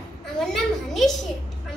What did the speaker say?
আমার নাম হানি শেখ।